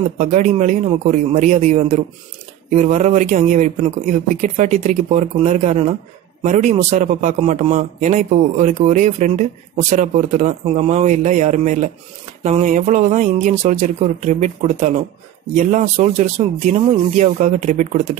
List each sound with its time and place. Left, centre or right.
0.2 s a man's voice: right